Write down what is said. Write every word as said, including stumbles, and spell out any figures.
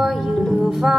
You.